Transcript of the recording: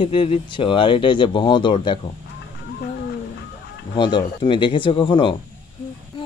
খেতে দিচ্ছ। আর এটা যে ভোঁদর, দেখো ভোঁদর, তুমি দেখেছো কখনো?